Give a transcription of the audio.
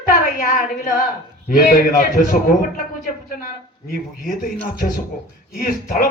ఉంటారయ్యా అడవిలో. ఏదైనా చేసుకో. పుట్లకు చెప్పుతున్నాను. నీవు ఏదైనా చేసుకో. ఈ స్థలం.